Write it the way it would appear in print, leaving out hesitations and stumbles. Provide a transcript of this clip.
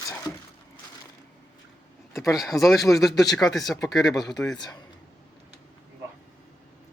Тепер залишилось дочекатися, поки риба зготується. Да.